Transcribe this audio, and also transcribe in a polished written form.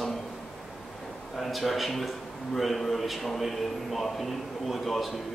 Interaction with, really, really strong leader in my opinion. All the guys who